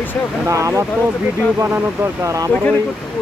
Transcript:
না, আমার তো ভিডিও বানানোর দরকার। আমার ওই।